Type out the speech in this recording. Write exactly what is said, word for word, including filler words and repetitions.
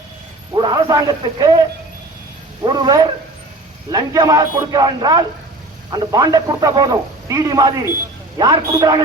ஒரு அரசாங்கத்துக்கு ஒருவர் லஞ்சமாக கொடுக்கிறார் என்றால் அந்த பாண்டை கொடுத்தா போதும், டிடி மாதிரி. யார் கொடுக்கறாங்க?